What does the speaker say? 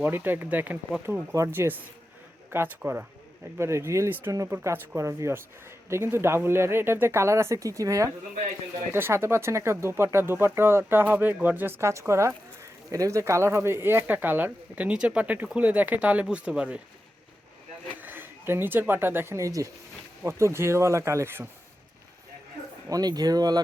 বডিটা দেখেন কত গর্জিয়াস কাজ করা, একবারে রিয়েল স্টোনের উপর কাজ করা ভিউয়ার্স। এটা কিন্তু ডাবল লেয়ারের। এটাতে কালার আছে কি কি ভাইয়া? এটার সাথে পাচ্ছেন একটা দোপাট্টা, দোপাট্টাটা হবে গর্জিয়াস কাজ করা। এটার ভিতরে কালার হবে এ একটা কালার। এটা নিচের পাটটা একটু খুলে দেখে তাহলে বুঝতে পারবে। এটা নিচের পাটটা দেখেন, এই যে কত ঘেরওয়ালা কালেকশন, অনেক ঘেরওয়ালা।